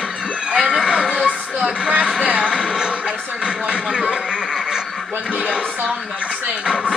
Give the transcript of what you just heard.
And it will just crash down at a certain point when the song that sings.